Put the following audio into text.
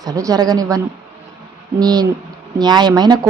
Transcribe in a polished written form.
అసలు జరగనివ్వను. నీ న్యాయమైన.